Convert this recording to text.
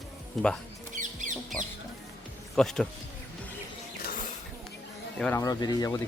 বাহ, খুব কষ্ট। কষ্ট। এবার আমরা বেরিয়ে যাবো।